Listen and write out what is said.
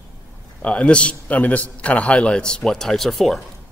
And this, I mean, this kind of highlights what types are for.